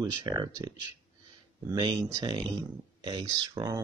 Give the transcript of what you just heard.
Heritage. It maintained a strong